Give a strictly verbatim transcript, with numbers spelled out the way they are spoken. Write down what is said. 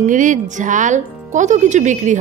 চিংড়ির ঝাল, কত কিছু বিক্রি।